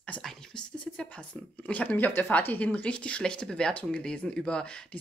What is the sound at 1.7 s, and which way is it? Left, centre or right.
Speech, left.